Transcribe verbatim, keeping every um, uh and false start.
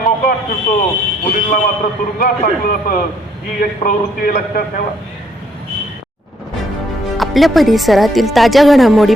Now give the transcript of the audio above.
मोकाट फिरतो, मुलींना मात्र तुरुंगात टाकलं जातं. ही एक प्रवृत्ती आहे, लक्षात ठेवा. आपल्या परिसरातील ताज्या घडामोडी.